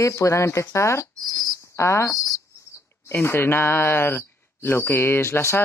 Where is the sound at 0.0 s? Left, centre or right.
Left.